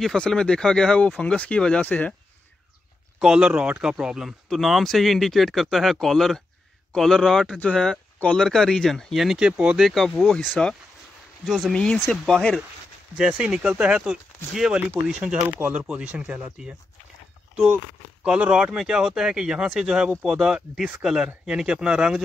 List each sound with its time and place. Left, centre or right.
0.0 s speech: centre
3.2 s speech: centre
7.5 s speech: left
8.4 s speech: centre
9.1 s speech: centre
9.4 s speech: right
9.8 s speech: centre
11.4 s speech: centre
11.7 s speech: centre
13.4 s speech: right
14.1 s speech: centre
15.7 s speech: right
18.2 s speech: right